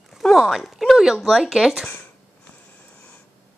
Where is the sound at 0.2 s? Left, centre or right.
Centre.